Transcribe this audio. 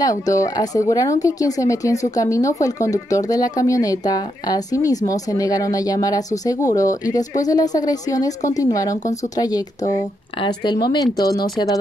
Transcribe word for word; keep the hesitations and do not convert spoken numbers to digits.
Auto aseguraron que quien se metió en su camino fue el conductor de la camioneta. Asimismo, se negaron a llamar a su seguro y después de las agresiones continuaron con su trayecto. Hasta el momento no se ha dado